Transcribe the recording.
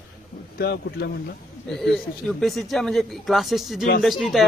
त्या कुठल्या म्हणला? युपीएससीच्या म्हणजे क्लासेसची जी इंडस्ट्री तयार.